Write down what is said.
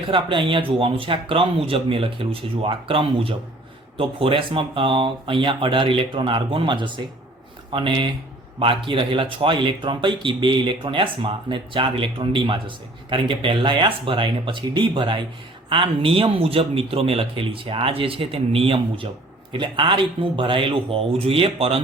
ખરેખર આપણે અહીંયા જોવાનું છે, આ ક્રમ મુજબ મેં લખેલું છે. જુઓ, આ ક્રમ મુજબ તો 4sમાં અહીંયા 18 ઇલેક્ટ્રોન આર્ગોનમાં જશે અને બાકી રહેલા છ ઇલેક્ટ્રોન પૈકી બે ઇલેક્ટ્રોન એસમાં અને ચાર ઇલેક્ટ્રોન ડીમાં જશે, કારણ કે પહેલાં એસ ભરાય ને પછી ડી ભરાય. આ નિયમ મુજબ મિત્રો મેં લખેલી છે. આ જે છે તે નિયમ મુજબ, એટલે આ રીતનું ભરાયેલું હોવું જોઈએ, પરંતુ.